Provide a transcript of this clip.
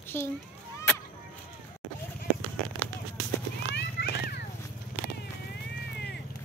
Watching.